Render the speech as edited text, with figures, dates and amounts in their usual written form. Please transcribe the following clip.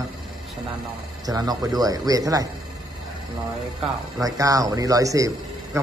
ชนะน็อก ชนะน็อกไปด้วย เวทเท่าไหร่ 109 109วันนี้110